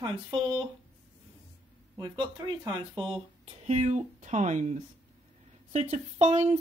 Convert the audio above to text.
Times 4, we've got 3 times 4, 2 times. So to find